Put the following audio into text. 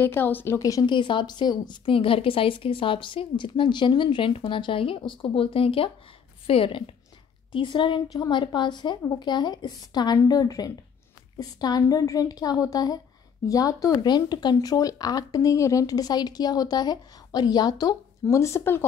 का उस लोकेशन के हिसाब से, उसके घर के साइज़ के हिसाब से जितना जेन्युइन रेंट होना चाहिए उसको बोलते हैं क्या? Fair rent. तीसरा रेंट जो हमारे पास है वो क्या है? Standard rent. Standard rent क्या होता है? या तो rent control act ने ये रेंट डिसाइड किया होता है और या तो म्युनिसिपल।